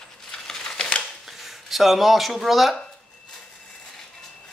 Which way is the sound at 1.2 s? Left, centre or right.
Centre.